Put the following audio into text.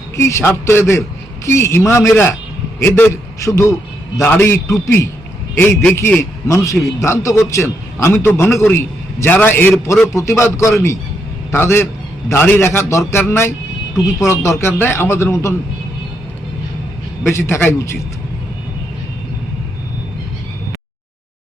কি স্বার্থ এদের, কি ইমাম এরা? এদের শুধু দাড়ি টুপি এই দেখিয়ে মানুষকে বিভ্রান্ত করছেন। আমি তো মনে করি যারা এর পরেও প্রতিবাদ করেনি তাদের দাড়ি রাখার দরকার নাই, টুপি পরার দরকার নাই, আমাদের মতন বেশি থাকাই উচিত।